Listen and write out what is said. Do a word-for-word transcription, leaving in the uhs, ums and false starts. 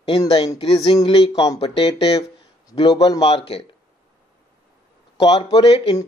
in the increasingly competitive global market. Corporate